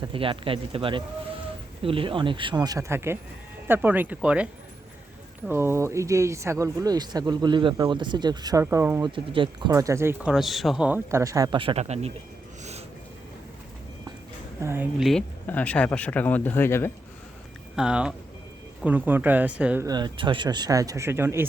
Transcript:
থেকে আটকায় দিতে পারে, এগুলির অনেক সমস্যা থাকে, তারপর অনেকে করে। তো এই যে এই ছাগলগুলো, এই ছাগলগুলির ব্যাপারে বলতেছে যে সরকার অনুমোদিত যে খরচ আছে এই খরচ সহ তারা 550 টাকা নিবে। এগুলি 550 টাকার মধ্যে হয়ে যাবে। কোনো কোনোটা আছে 600, 650। যেমন এই।